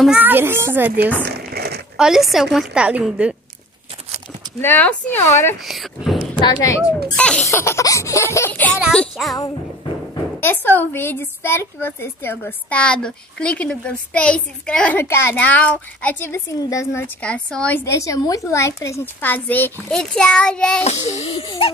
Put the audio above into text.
Graças a Deus. Olha o céu como é que tá lindo. Não, senhora. Tchau, gente. Tchau. Esse foi o vídeo, espero que vocês tenham gostado. Clique no gostei, se inscreva no canal, ative o sininho das notificações, deixa muito like pra gente fazer. E tchau, gente!